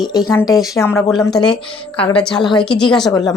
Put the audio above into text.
এইখানটা এসে আমরা বললাম তাহলে কাঁকড়ার ঝাল হয় কি জিজ্ঞাসা করলাম।